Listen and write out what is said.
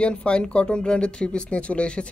Fine cotton ব্র্যান্ডের three piece নিয়ে চলে এসেছি।